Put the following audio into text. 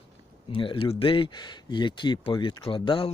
Людей, які повідкладали.